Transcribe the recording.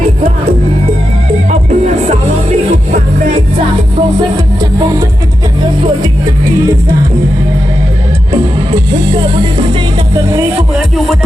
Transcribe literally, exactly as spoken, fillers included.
ครับ เอาเพื่อนสาวเรานี่กูปากแดงจัดโกเซ็กกันจัดโกเซ็กกันจัดแล้วสวยจริงนะอีสาน ถึงเกิดวันนี้ไม่ใช่แต่ตอนนี้กูเหมือนอยู่บน